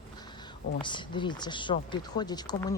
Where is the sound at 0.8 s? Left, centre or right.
Centre.